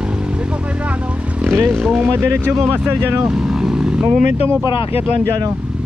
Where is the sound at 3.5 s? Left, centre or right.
Centre.